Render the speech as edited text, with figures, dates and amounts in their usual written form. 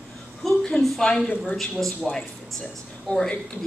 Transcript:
Who can find a virtuous wife, it says. Or it could be